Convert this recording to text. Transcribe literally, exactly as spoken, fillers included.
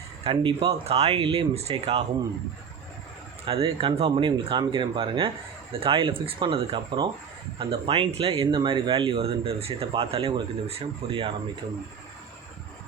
கண்டிப்பாக காயிலே மிஸ்டேக் ஆகும். அது கன்ஃபார்ம் பண்ணி உங்களுக்கு காமிக்கிறேன் பாருங்கள். இந்த காயிலை ஃபிக்ஸ் பண்ணதுக்கப்புறம் அந்த பாயிண்டில் எந்த மாதிரி வேல்யூ வருதுன்ற விஷயத்தை பார்த்தாலே உங்களுக்கு இந்த விஷயம் புரிய ஆரம்பிக்கும்.